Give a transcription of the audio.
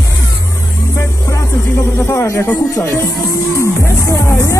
W pracy Dzień Dobry TVN jako Kuczaj.